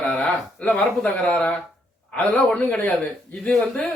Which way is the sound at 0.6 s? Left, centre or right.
Left.